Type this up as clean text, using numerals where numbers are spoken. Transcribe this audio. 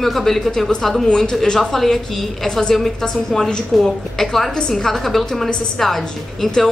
Meu cabelo que eu tenho gostado muito, eu já falei aqui, é fazer umectação com óleo de coco. É claro que assim, cada cabelo tem uma necessidade. Então